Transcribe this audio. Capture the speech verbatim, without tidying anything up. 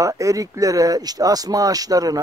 eriklere, işte asma ağaçlarına.